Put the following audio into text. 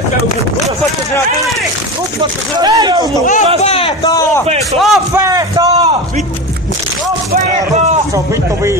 Lopeta! Lopeta! Lopeta! Se on vittu.